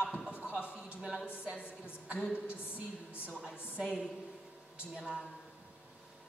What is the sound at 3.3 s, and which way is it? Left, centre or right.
Speech, centre.